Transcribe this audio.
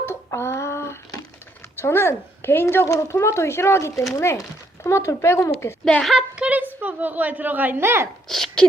저는 개인적으로 토마토를 싫어하기 때문에 토마토를 빼고 먹겠습니다. 네, 핫 크리스퍼 버거에 들어가 있는 치킨.